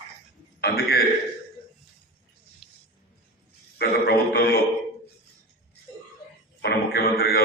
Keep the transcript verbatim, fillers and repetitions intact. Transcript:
అందుకే గత ప్రభుత్వంలో మన ముఖ్యమంత్రి గారు.